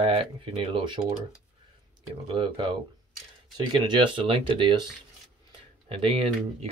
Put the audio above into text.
Back if you need a little shorter. Get my glove coat. So you can adjust the length of this, and then you